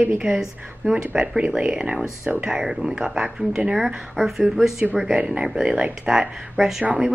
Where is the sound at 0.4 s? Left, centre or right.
Centre.